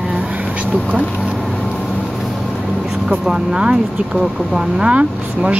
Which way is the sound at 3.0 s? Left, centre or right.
Centre.